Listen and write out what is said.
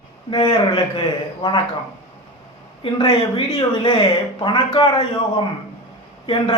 நேயர்களுக்கு வணக்கம். இன்றைய வீடியோவிலே பணக்கார யோகம் என்ற